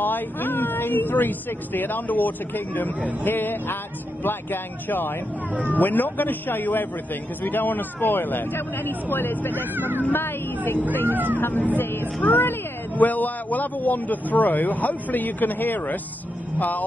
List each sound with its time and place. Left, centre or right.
0.0 s speech: left
9.8 s speech: right
10.1 s speech: left
10.8 s speech: left
11.1 s speech: right
11.3 s speech: left